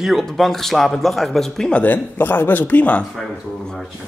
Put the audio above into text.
Hier op de bank geslapen. Het lag eigenlijk best wel prima, Dan. Het lag eigenlijk best wel prima. Fijn om te horen, maatje.